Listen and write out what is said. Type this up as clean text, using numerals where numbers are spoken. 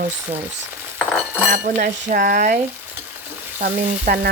Sauce. Naa po na siya paminta na.